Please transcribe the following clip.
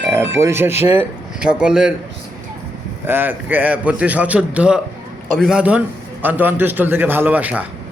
পরিশেষে সকলের প্রতি সশ্রদ্ধ অভিবাদন, অন্তঃস্থল থেকে ভালোবাসা।